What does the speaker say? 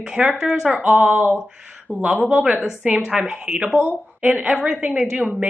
The characters are all lovable, but at the same time hateable, and everything they do